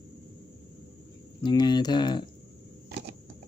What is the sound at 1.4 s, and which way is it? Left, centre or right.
Speech, centre.